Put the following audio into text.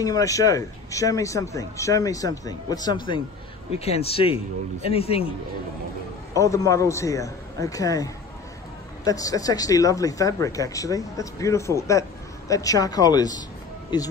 You want to show? Show me something. Show me something. What's something we can see? Anything? All the models here. Okay. That's actually lovely fabric, actually. That's beautiful. That charcoal is